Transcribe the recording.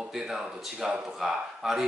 っていたのと違うとか、あるい